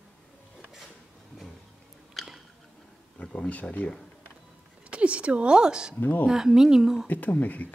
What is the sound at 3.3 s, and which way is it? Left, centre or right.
Speech, left.